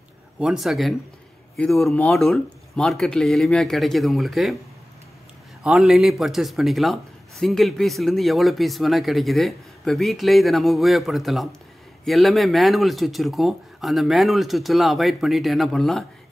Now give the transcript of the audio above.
Once again, இது ஒரு module, மார்க்கெட்டில் எளிமையாக கிடைக்கிது உங்களுக்கு. ஆன்லைன்லேயும் பர்ச்சேஸ் பண்ணிக்கலாம். சிங்கிள் பீஸ்லேருந்து எவ்வளோ பீஸ் வேணால் கிடைக்கிது. இப்போ வீட்டில் இதை நம்ம உபயோகப்படுத்தலாம். எல்லாமே மேனுவல் சுவிட்ச் இருக்கும். அந்த மேனுவல் சுவிட்செல்லாம் அவாய்ட் பண்ணிவிட்டு என்ன பண்ணலாம்?